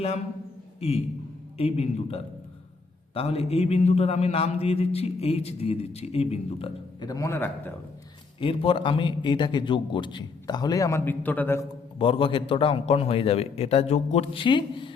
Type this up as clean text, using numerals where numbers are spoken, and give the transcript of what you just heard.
দিলাম ই, এই বিন্দুটার। তাহলে এই বিন্দুটার আমি নাম দিয়ে দিচ্ছি এইচ দিয়ে দিচ্ছি এই বিন্দুটার, এটা মনে রাখতে হবে। এরপর আমি এইটাকে যোগ করছি, তাহলেই আমার বৃত্তটা দেখ বর্গক্ষেত্রটা অঙ্কন হয়ে যাবে। এটা যোগ করছি।